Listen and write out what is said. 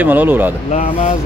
Bemalol olaveradi. Lamas.